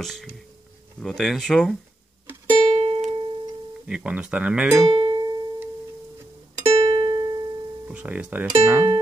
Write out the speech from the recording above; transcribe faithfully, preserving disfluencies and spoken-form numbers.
Lo tenso y cuando está en el medio, pues ahí estaría afinado.